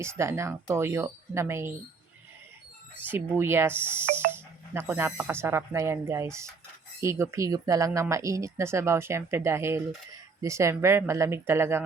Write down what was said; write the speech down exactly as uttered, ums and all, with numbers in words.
Isda ng toyo na may sibuyas. Naku, napakasarap na yan, guys. Higop-higop na lang ng mainit na sabaw, syempre dahil December, malamig talaga.